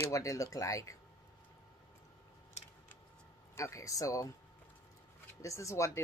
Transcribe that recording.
What they look like. Okay, so this is what they